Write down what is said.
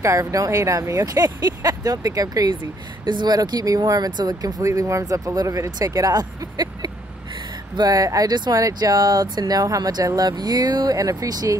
Scarf. Don't hate on me, okay? I don't think I'm crazy. This is what'll keep me warm until it completely warms up a little bit to take it off. But I just wanted y'all to know how much I love you and appreciate.